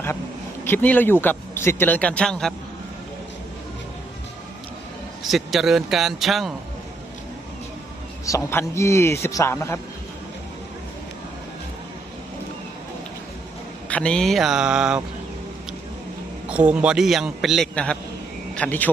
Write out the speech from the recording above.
ครับ คลิปนี้เราอยู่กับสิทธิ์เจริญการช่างครับ สิทธิ์เจริญการช่าง 2023 นะครับ คันนี้ โครง body ยังเป็นเหล็กนะครับ คันที่โช